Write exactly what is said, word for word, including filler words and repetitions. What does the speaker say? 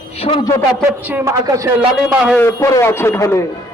সূর্যটা পশ্চিম আকাশে লালিমা হয়ে পড়ে আছে ঢলে।